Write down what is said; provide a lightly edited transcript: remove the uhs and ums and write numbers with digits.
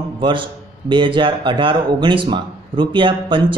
વર્ષ 2018-19માં રૂપિયા